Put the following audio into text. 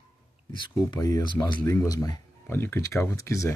Desculpa aí as más línguas, mas pode criticar o que quiser.